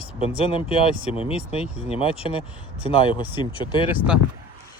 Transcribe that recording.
Бензин MPI, 7-місний з Німеччини. Ціна його 7400.